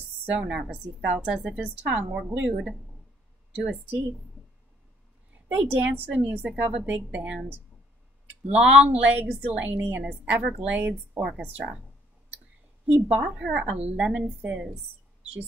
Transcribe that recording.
So nervous he felt as if his tongue were glued to his teeth. They danced to the music of a big band, Longlegs Delaney and his Everglades Orchestra. He bought her a lemon fizz. She